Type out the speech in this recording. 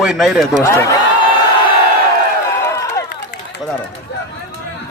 કોઈ નહીં રહે દોસ્તો. પધારો.